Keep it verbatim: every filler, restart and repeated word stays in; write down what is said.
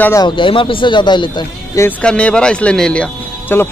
ज़्यादा हो गया, M R P से ज़्यादा ही लेता है ये, इसका नहीं भरा इसलिए नहीं लिया। चलो।